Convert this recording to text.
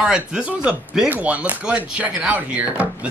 All right, this one's a big one. Let's go ahead and check it out here. The